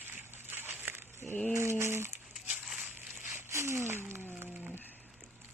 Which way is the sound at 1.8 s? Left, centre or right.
Right.